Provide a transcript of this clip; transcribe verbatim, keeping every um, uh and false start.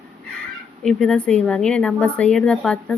இப்படி தான் செய்வாங்க. ஏன்னா நம்ம செய்கிறத பார்த்து தான்.